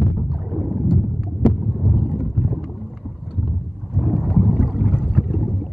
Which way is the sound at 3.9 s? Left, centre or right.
Centre.